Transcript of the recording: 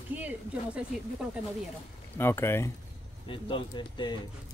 Aquí yo no sé si, yo creo que no dieron. Ok. Entonces,